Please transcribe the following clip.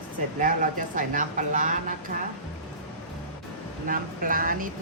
เสร็จแล้วเราจะใส่น้ำปลาร้านะคะ น้ำปลานิด